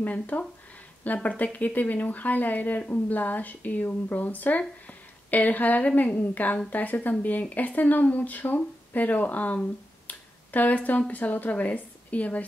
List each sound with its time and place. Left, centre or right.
0.0 s a woman's voice: left